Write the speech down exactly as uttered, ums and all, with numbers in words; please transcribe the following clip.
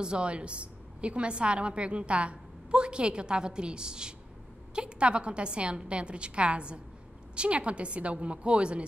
Olhos e começaram a perguntar por que que eu estava triste. O que que estava acontecendo dentro de casa? Tinha acontecido alguma coisa nesse